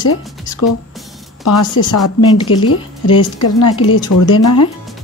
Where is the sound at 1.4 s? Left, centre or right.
Left.